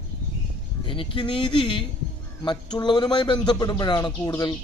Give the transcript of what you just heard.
എനിക്ക് നീതി മറ്റുള്ളവരുമായി ബന്ധപ്പെടുമ്പോഴാണ് കൂടുതൽ.